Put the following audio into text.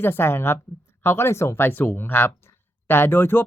จะแซงครับเขาก็เลยส่งไฟสูงครับ แต่โดยทั่ว